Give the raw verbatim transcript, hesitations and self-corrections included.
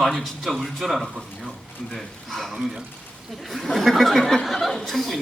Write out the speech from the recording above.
아니요, 진짜 울 줄 알았거든요. 근데 왜 안 우냐? 꼭 참고.